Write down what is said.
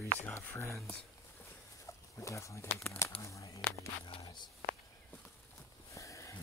He's got friends. We're definitely taking our time right here, you guys.